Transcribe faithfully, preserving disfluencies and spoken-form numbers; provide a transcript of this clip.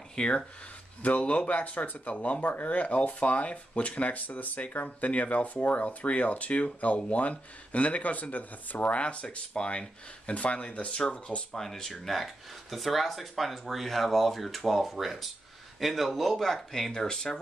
Here. The low back starts at the lumbar area, L five, which connects to the sacrum. Then you have L four, L three, L two, L one, and then it goes into the thoracic spine, and finally the cervical spine is your neck. The thoracic spine is where you have all of your twelve ribs. In the low back pain, there are several